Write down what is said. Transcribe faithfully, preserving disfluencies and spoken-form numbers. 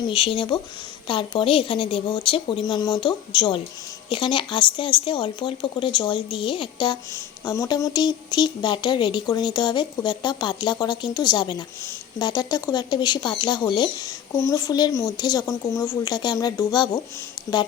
মিশিয়ে নেব। তারপরে এখানে দেব হচ্ছে পরিমাণ মতো জল। এখানে আস্তে আস্তে অল্প অল্প করে জল দিয়ে একটা মোটামুটি ঠিক ব্যাটার রেডি করে নিতে হবে। খুব একটা পাতলা করা কিন্তু যাবে না। ব্যাটারটা খুব একটা বেশি পাতলা হলে কুমড়ো ফুলের মধ্যে যখন কুমড়ো ফুলটাকে আমরা ডুবাবো,